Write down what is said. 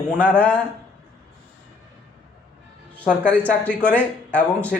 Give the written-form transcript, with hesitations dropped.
ওনারা সরকারি চাকরি করে এবং সে।